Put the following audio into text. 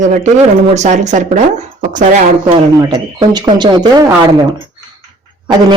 కాబట్టి 2-3 సార్లు సరిపడా ఒకసారి ఆడుకోవాలన్నమాట. అది కొంచెం కొంచెం అయితే ఆడలేము. అది.